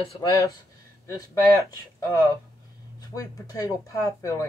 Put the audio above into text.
This batch of sweet potato pie filling.